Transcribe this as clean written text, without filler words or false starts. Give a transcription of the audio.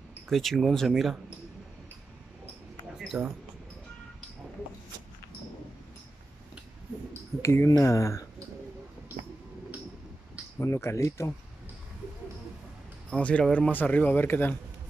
Qué chingón se mira. Está. Aquí hay un localito. Vamos a ir a ver más arriba, a ver qué tal.